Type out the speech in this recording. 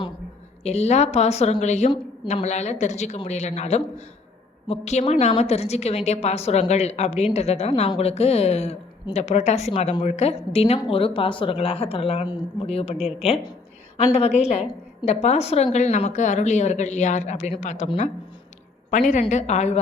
எல்லா பாசுரங்களையும் நம்மளால் தெரிஞ்சிக்க முடியலைனாலும் முக்கியமாக நாம் தெரிஞ்சிக்க வேண்டிய பாசுரங்கள் அப்படின்றத தான் நான் உங்களுக்கு இந்த புரட்டாசி மாதம் முழுக்க தினம் ஒரு பாசுரங்களாக தரலான்னு முடிவு பண்ணியிருக்கேன். அந்த வகையில் இந்த பாசுரங்கள் நமக்கு அருளியவர்கள் யார் அப்படின்னு பார்த்தோம்னா 12 ஆழ்வார்.